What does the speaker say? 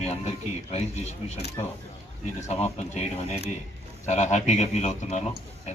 మీ అందరికీ ప్రైజ్ డిస్ట్రిబ్యూషన్తో దీన్ని సమాప్తం చేయడం అనేది చాలా హ్యాపీగా ఫీల్ అవుతున్నాను.